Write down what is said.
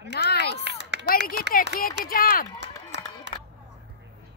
Nice. Way to get there, kid. Good job.